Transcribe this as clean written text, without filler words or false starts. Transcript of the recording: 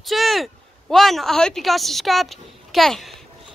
2, 1. I hope you guys subscribed. Okay.